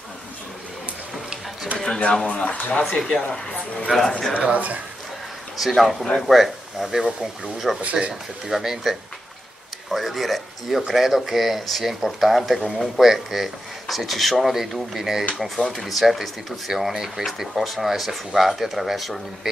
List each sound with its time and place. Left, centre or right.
1.9 s speech: left
3.0 s speech: centre
4.3 s speech: right
5.6 s speech: centre
7.8 s speech: right
8.1 s speech: centre